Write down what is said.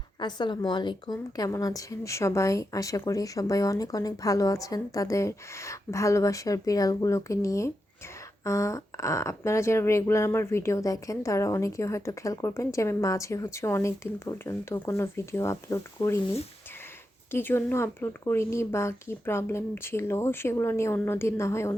আসসালামু আলাইকুম, কেমন আছেন সবাই? আশা করি সবাই অনেক অনেক ভালো আছেন তাদের ভালোবাসার বিড়ালগুলোকে নিয়ে। আপনারা যারা রেগুলার আমার ভিডিও দেখেন তারা অনেকে হয়তো খেয়াল করবেন যে আমি মাঝে হচ্ছে অনেক দিন পর্যন্ত কোনো ভিডিও আপলোড করিনি। কী জন্য আপলোড করিনি বা কী প্রবলেম ছিল সেগুলো নিয়ে অন্যদিন না হয়।